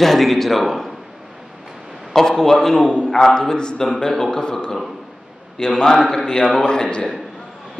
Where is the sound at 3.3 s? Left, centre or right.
Centre.